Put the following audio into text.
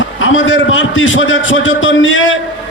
আমাদের বাড়তি সজাগ সচেতন নিয়ে।